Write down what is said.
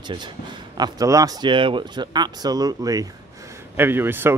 After last year, which was absolutely, everybody was so